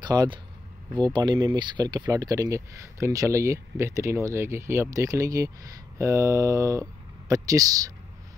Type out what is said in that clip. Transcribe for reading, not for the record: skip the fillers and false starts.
खाद वो पानी में मिक्स करके फ्लड करेंगे तो इंशाल्लाह ये बेहतरीन हो जाएगी। ये आप देख लेंगे 25।